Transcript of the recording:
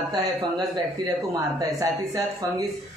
है, fungus bacteria को मारता है। साथ ही साथ फंगिस।